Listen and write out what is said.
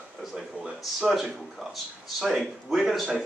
as they call it, surgical cuts, saying we're going to take